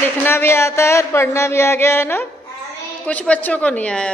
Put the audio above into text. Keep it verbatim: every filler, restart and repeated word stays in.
लिखना भी आता है और पढ़ना भी आ गया है ना, कुछ बच्चों को नहीं आया।